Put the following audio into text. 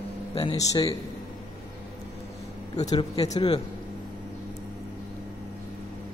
Beni işe götürüp getiriyor.